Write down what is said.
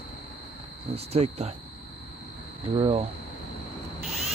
Let's take the drill.